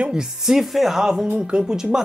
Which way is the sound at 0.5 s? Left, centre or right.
Centre.